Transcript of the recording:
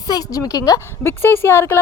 Size ஜிமிக்கிங்க. Big size யாருக்கெல்லாம்?